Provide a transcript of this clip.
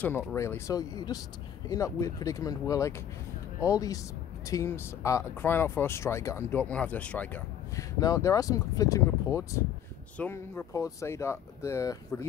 Not really. So you're just in that weird predicament where like all these teams are crying out for a striker and Dortmund have their striker. Now there are some conflicting reports. Some reports say that the release